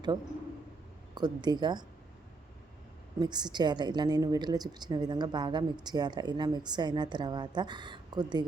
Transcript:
కొద్దిగా మిక్స్ చేయాలి. ఇలా నేను వీడియోలో చూపించిన విధంగా బాగా మిక్స్ చేయాలి. ఇలా మిక్స్ అయిన తర్వాత కొద్దిగా.